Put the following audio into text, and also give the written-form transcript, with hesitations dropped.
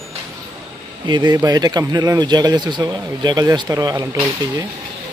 ఇది బయట కంపెనీలో ఉద్యోగాలు చేస్తారో అలాంటి వాళ్ళకి.